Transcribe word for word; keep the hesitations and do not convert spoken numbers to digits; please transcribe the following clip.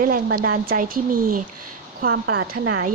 แรงบันดาลใจที่มี ความปรารถนา